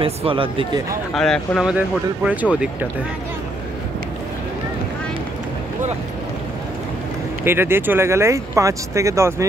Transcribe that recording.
মেসওয়ালার দিকে। আর এখন আমাদের হোটেল পড়েছে ওদিকটাতে। এটা দিয়ে চলে গেলেই 5 থেকে 10 মিনিট।